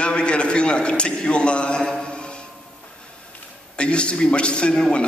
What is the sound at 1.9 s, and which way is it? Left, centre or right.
Mantra, centre.